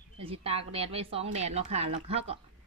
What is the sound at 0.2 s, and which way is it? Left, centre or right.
A woman's voice, centre.